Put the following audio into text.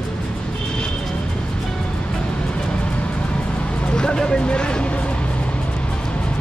Udah, udah beres gitu.